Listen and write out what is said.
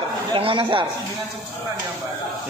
Yang mana, Sar?